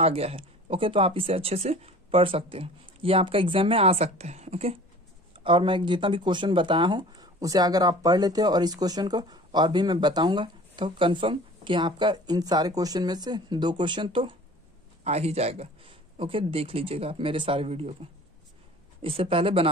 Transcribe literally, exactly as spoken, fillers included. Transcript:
आ गया है। ओके, तो आप इसे अच्छे से पढ़ सकते हो, ये आपका एग्जाम में आ सकता है। ओके, और मैं जितना भी क्वेश्चन बताया हूँ उसे अगर आप पढ़ लेते हो और इस क्वेश्चन को और भी मैं बताऊंगा तो कंफर्म कि आपका इन सारे क्वेश्चन में से दो क्वेश्चन तो आ ही जाएगा। ओके, देख लीजिएगा आप मेरे सारे वीडियो को, इससे पहले बना।